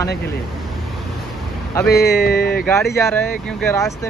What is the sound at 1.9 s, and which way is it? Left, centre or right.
Speech, left.